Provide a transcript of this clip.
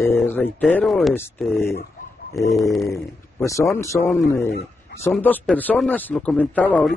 Reitero, pues son dos personas, lo comentaba ahorita.